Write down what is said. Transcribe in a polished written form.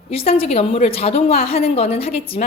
일상적인 업무를 자동화하는 거는 하겠지만.